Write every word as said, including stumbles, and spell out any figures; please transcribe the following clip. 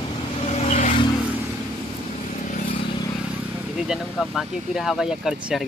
किसी जन्म का बाकी रहा होगा या कर्ज चढ़।